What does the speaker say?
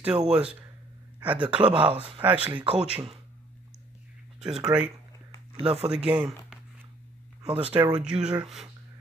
Still was at the clubhouse, actually coaching. Just great. Love for the game. Another steroid user.